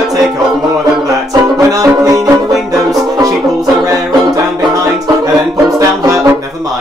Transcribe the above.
Take off more than that. When I'm cleaning windows, she pulls her hair all down behind and then pulls down her... Never mind.